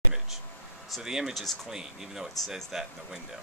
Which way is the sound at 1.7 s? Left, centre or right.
Centre.